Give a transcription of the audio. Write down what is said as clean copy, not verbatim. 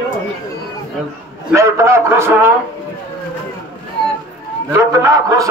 मैं इतना खुश हूँ, इतना खुश।